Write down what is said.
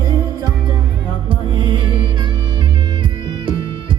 จำจากไป